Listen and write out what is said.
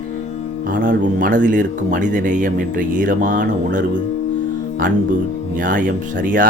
ஆனால் உன் மனதில் இருக்கும் மனிதநேயம் என்ற ஈரமான உணர்வு, அன்பு, நியாயம் சரியாக.